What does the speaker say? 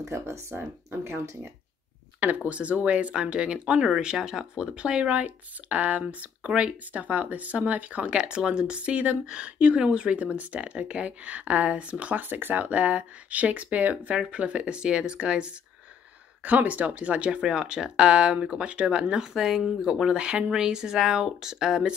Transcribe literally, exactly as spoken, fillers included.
The cover, so I'm counting it. And of course, as always, I'm doing an honorary shout out for the playwrights. Um, some great stuff out this summer. If you can't get to London to see them, you can always read them instead, okay? Uh, some classics out there. Shakespeare, very prolific this year. This guy's can't be stopped. He's like Jeffrey Archer. Um, we've got Much Ado About Nothing. We've got one of the Henrys is out. Uh,